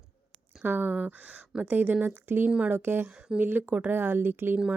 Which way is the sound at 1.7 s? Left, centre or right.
Right.